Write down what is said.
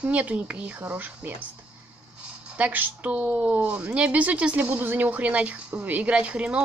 Нету никаких хороших мест. Так что не обессудьте, если буду за него играть хреново.